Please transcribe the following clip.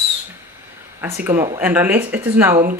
Así como, en realidad esta es una gomita.